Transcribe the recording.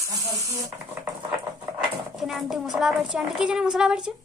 କେନେ ଆଣ୍ଟି ମସଲା ବାଟୁଛେ, ଆଣ୍ଟି କି ଜାନେ ମସଲା ବାଟୁଛେ?